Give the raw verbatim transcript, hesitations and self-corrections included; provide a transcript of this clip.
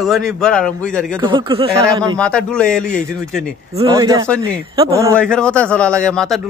নিবার আরম্ভ হয়ে যায়, আমার মাথা ডুলে এলি আইছেন, বুঝছেন নি? তখন দেখছেন নি, তখন ওয়াইফের কথা চলা লাগে, মাথা।